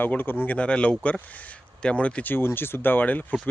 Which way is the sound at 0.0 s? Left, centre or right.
Left.